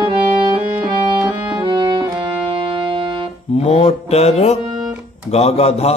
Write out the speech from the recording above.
Motor गा गा धा।